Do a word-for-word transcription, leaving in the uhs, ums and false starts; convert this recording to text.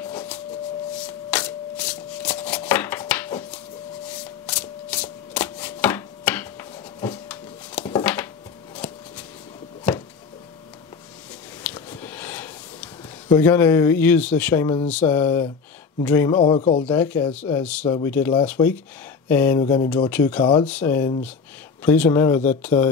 We're going to use the Shaman's uh, Dream Oracle deck as, as uh, we did last week, and we're going to draw two cards. And please remember that uh,